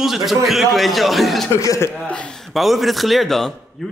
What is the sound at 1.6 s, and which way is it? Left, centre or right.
Speech, left.